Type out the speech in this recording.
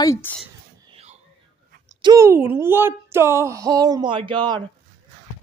Dude, what the? Oh my god.